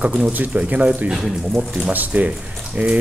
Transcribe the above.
覚に陥ってはいけないというふうにも思っていまして、